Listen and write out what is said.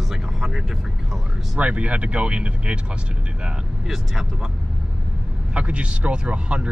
There's like 100 different colors. Right, but you had to go into the gauge cluster to do that. You just tap the button. How could you scroll through 100